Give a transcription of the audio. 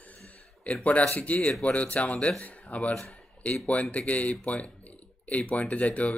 এরপরে আসি কি, এরপরে হচ্ছে আমাদের আবার এই পয়েন্ট থেকে এই পয়েন্টে যাইতে হবে।